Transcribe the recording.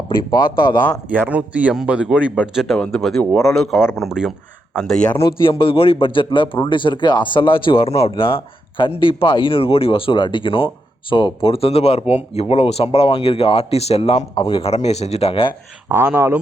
அப்படி பார்த்தா தான் 280 கோடி பட்ஜெட்டை வந்து பற்றி ஓரளவு கவர் பண்ண முடியும். அந்த 280 கோடி பட்ஜெட்டில் ப்ரொடியூசருக்கு அசலாச்சு வரணும் அப்படின்னா கண்டிப்பாக 500 கோடி வசூல் அடிக்கணும். ஸோ பொறுத்து வந்து பார்ப்போம். இவ்வளவு சம்பளம் வாங்கியிருக்க ஆர்டிஸ்ட் எல்லாம் அவங்க கடமையை செஞ்சுட்டாங்க. ஆனாலும்.